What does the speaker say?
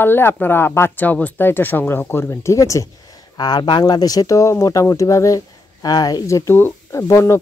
পারলে আপনারা বাচ্চা অবস্থায় এটা সংগ্রহ করবেন, ঠিক আছে। আর বাংলাদেশে তো মোটামুটিভাবে যেহেতু বন্য